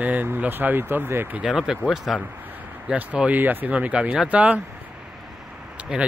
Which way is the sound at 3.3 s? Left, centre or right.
Right.